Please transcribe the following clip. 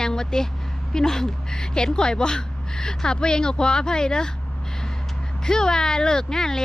ยังวะติพี่น้องเห็นข่อยบ่ หาบ่เองก็ขออภัยเด้อ คือว่าเลิกงานแล